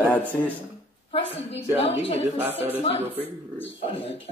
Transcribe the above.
Attention. Preston, we've known each other for 6 months. It's funny, I